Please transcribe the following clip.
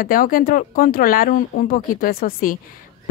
Tengo que controlar un poquito, eso sí.